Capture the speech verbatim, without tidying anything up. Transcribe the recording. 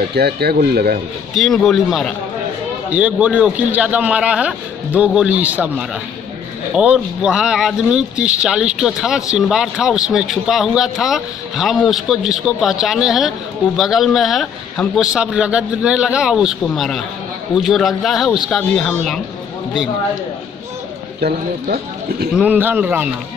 क्या क्या गोली लगा है हमको? तीन गोली मारा, एक गोली वकील ज़्यादा मारा है, दो गोली सब मारा है। और वहाँ आदमी तीस चालीस तो था, सिनबार था, उसमें छुपा हुआ था। हम उसको जिसको पहचाने हैं वो बगल में है, हमको सब रगड़ने लगा और उसको मारा। वो जो रगदा है उसका भी हम नाम देंगे। क्या नाम है आपका? नुंधन राणा।